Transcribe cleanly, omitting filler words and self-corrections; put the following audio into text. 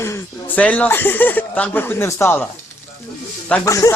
Сильно? Так би хоч не встала. Так би не встала.